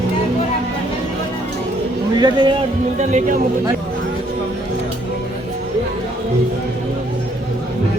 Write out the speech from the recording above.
मिलता लेके आओ।